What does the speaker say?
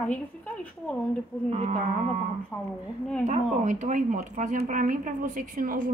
Barriga fica aí chorando depois de casa, por favor, né, irmã? Tá bom, então, irmã, tô fazendo pra mim e pra você que esse novo.